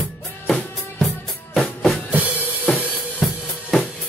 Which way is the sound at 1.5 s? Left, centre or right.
Centre.